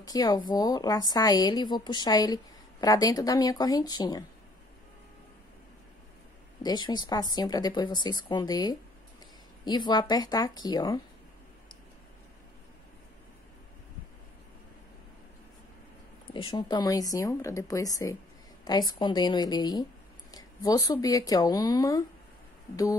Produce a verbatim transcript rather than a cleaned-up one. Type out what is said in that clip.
Aqui, ó, vou laçar ele e vou puxar ele pra dentro da minha correntinha. Deixa um espacinho pra depois você esconder. E vou apertar aqui, ó. Deixa um tamanhozinho pra depois você tá escondendo ele aí. Vou subir aqui, ó, uma, duas.